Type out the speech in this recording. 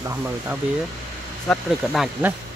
ដោះមើលតើវាស្អិតឬក៏ដាច់ណា។